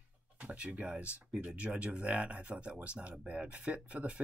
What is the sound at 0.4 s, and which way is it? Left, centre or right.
Speech, right.